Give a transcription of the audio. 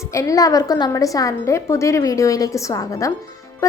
എല്ലാവർക്കും നമ്മുടെ ചാനലിന്റെ പുതിയൊരു വീഡിയോയിലേക്ക് സ്വാഗതം. അപ്പോൾ